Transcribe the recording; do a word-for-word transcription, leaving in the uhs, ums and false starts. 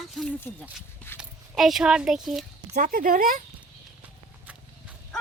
সামনে চল যা। এই সর দেখি। যাতে ধরে।